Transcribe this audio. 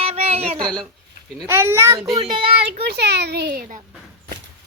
പിന്നെ ഇത്രയെല്ലാം പിന്നെ എല്ലാ കൂട്ടുകാർക്കും ഷെയർ ചെയ്യണം.